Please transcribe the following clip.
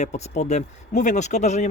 Pod spodem. Mówię, no szkoda, że nie